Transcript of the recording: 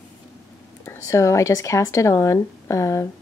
So I just cast it on.